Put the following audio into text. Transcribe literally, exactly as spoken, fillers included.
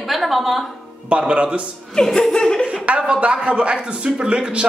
Ik ben de mama. Barbara dus. En vandaag gaan we echt een superleuke challenge.